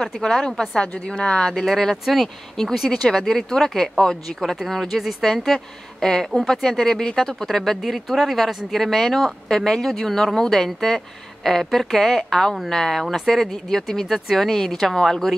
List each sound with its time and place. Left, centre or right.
0.0 s speech: centre
1.5 s speech: centre